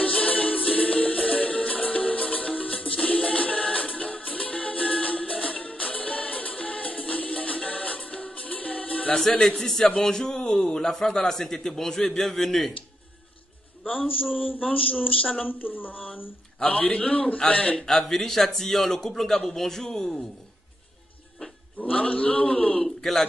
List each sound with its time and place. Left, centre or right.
0.0 s music: left
9.6 s a man's voice: centre
14.7 s a man's voice: left
16.6 s a man's voice: left
17.7 s a man's voice: centre
21.7 s a sound: left
22.0 s a man's voice: left
22.9 s a man's voice: centre